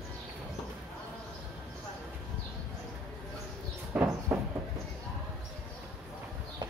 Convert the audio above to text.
(no speech)